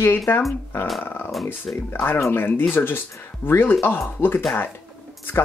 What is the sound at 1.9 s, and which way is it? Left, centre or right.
Speech, left.